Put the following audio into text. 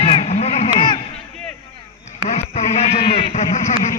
पहिला चेंडू प्रफुलसाठी.